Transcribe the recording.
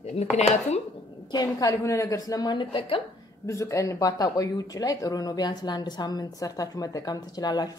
ምክንያቱም ኬሚካል የሆነ ነገር ስለማንጠቀም ብዙ ቀን ባታቆዩ ውጭ ላይ ጥሩ ነው። ቢያንስ ለአንድ ሳምንት ሰርታችሁ መጠቀም ትችላላችሁ።